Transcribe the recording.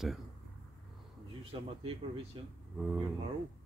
Gjysa ma tepër veç janë maru.